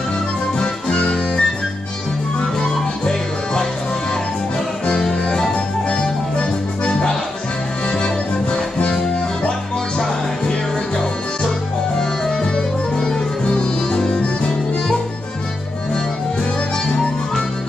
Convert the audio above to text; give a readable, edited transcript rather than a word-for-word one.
Neighbor, right. Balance. One more time. Here it goes. Circle.